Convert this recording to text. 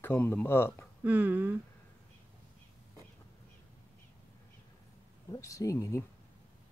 Comb them up. Not seeing any.